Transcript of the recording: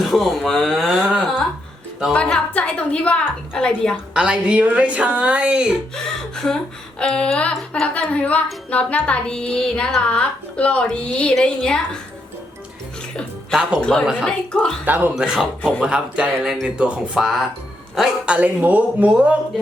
ตอบมา ฮะ ตอบ ประทับใจตรงที่ว่าอะไรดีอะ อะไรดีมันไม่ใช่ เออ ประทับใจตรงที่ว่าน็อตหน้าตาดีน่ารักหล่อดีอะไรอย่างเงี้ย ตาผมบ้างนะครับ เขินได้กว่า ตาผมนะครับ ผมประทับใจอะไรในตัวของฟ้า เอ้ยอะไรมุกมุก